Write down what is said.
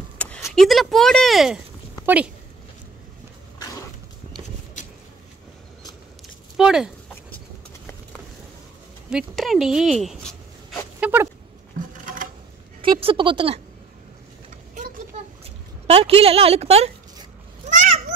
இதில் போடு, பொடி போடு, விட்டுறேன்டி. போடு. கிளிப்ஸ் இப்போ கொத்துங்க பாரு, கீழே எல்லாம் அழுக்கு பாரு.